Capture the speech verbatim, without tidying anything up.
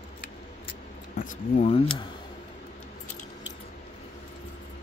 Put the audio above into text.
That's one.